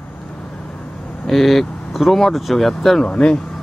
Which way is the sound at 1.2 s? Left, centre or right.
Centre.